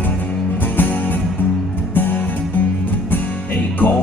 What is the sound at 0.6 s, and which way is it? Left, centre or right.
Music, left.